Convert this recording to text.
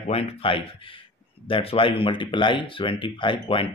That's why we multiply 75.